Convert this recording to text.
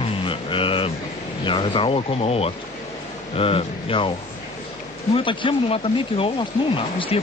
Já, þetta á að koma á óvart. Já. Nú, þetta kemur nú varla mikið á óvart núna, fyrst ég.